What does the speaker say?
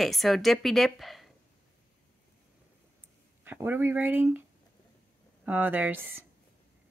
Okay, so dippy dip. What are we writing? Oh, there's.